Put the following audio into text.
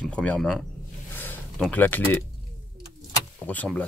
Une première main. Donc la clé ressemble à